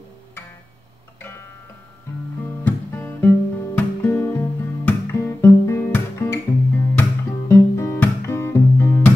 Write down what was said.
(no speech)